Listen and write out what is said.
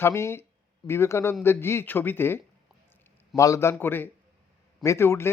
স্বামী বিবেকানন্দেরজির ছবিতে মাল্যদান করে মেতে উঠলেন।